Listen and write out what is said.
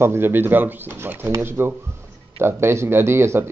Something that we developed about 10 years ago. That basically the idea is that